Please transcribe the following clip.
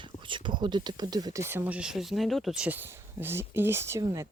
Хочу походити, подивитися, може, щось знайду. Тут щось їстівне.